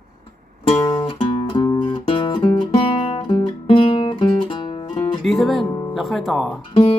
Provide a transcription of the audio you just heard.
D7 แล้วค่อยต่อ